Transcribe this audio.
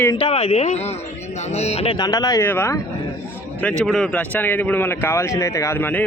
ఇంటావా ఇది? అంటే దండలా ఏవా ఫ్రెండ్స్? ఇప్పుడు ప్రస్తుతానికి అయితే ఇప్పుడు మనకు కావాల్సింది అయితే కాదు. మనీ.